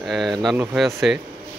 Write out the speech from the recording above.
নান্নু ভাই আছে।